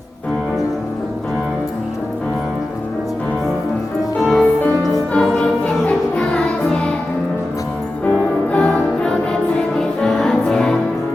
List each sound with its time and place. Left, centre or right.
4.2 s music: centre
8.5 s music: centre